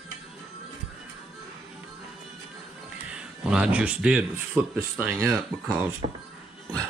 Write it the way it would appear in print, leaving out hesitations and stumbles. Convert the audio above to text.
What I just did was flip this thing up because